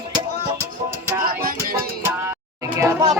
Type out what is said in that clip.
গেল।